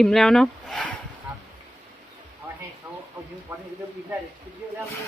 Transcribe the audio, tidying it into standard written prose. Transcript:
อิ่มแล้วเนาะ ครับ เอาให้เขาหิวก่อนนี่เริ่มกินได้กินเยอะแล้ว